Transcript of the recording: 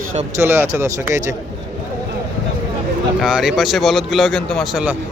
সব চলে যাচ্ছে দর্শক, এই যে। আর এই পাশে বলদগুলোও কিন্তু মাশাআল্লাহ।